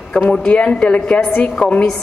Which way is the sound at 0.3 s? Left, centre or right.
Left.